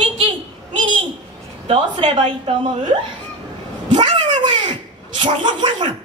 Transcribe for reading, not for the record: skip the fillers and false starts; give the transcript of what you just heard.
ミッキー、ミニー、どうすればいいと思う？